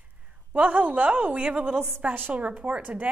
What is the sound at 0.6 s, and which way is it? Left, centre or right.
A woman's voice, right.